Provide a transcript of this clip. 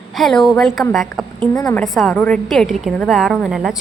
Hello, welcome back. ഇന്ന് നമ്മുടെ sir ready ആയിട്ടിരിക്കുന്നത് വേറെ ഒന്നിനല്ല,